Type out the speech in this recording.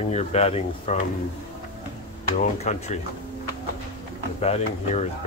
Your batting from your own country. The batting here is